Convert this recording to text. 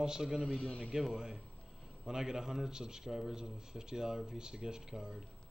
Also going to be doing a giveaway when I get 100 subscribers of a $50 Visa gift card.